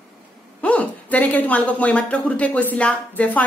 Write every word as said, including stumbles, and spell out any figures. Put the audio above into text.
যেনেকে তোমালোকক মই এইমাত্ৰ সোধোতে কৈছিলা যে।